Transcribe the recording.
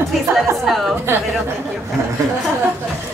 Please let us know, but I don't think you.